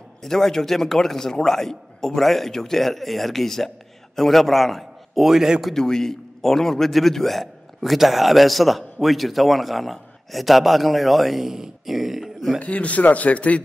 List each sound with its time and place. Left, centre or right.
0.2 s speech: centre
5.3 s a man's voice: centre
5.7 s a man's voice: centre
12.5 s speech: left